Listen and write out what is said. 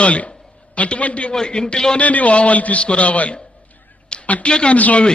అటువంటి ఇంటిలోనే నీవు ఆవాలు తీసుకురావాలి. అట్లే కాని స్వామి.